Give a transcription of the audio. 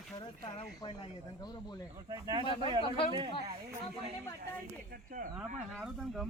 સરસ તારા ઉપાય લાવીએ, તને ખબર હે બોલે. મને બતાવજે. હા, પણ હારું તને ગમે.